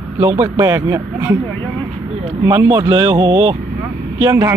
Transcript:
ลงแปลกๆเนี่ย มันหมดเลยโอ้โห เกลี้ยงถัง